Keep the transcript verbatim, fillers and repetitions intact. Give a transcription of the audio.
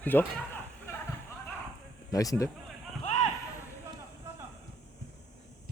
그죠? 나이스인데?